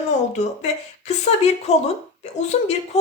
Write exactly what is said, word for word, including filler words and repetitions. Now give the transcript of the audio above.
olduğu ve kısa bir kolun ve uzun bir kolun.